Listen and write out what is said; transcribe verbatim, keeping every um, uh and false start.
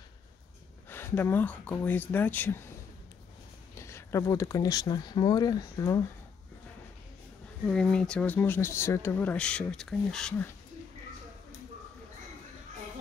Домах, у кого есть дачи. Работы, конечно, море, но вы имеете возможность все это выращивать, конечно.